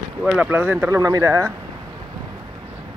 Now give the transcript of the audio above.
Y bueno, la plaza central, una mirada.